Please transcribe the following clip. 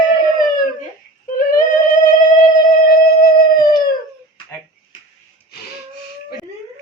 এক।